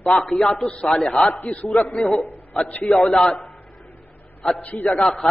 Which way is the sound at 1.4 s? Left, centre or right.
Left.